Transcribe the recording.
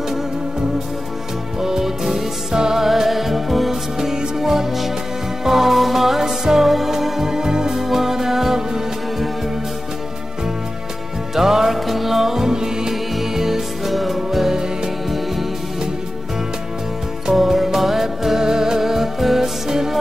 Oh, disciples, please watch, oh my soul, 1 hour. Dark and lonely is the way for my purpose in